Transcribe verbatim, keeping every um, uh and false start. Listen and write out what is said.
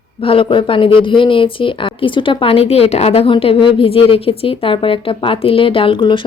ভালো করে পানি দিয়ে ধুয়ে নিয়েছি। আর কিছুটা পানি দিয়ে এটা আধা ঘন্টা এভাবে ভিজিয়ে রেখেছি। তারপর একটা পাতিলে ডালগুলো।